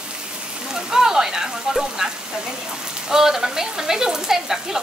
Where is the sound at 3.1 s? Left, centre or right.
Centre.